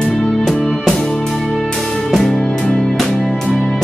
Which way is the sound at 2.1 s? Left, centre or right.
Centre.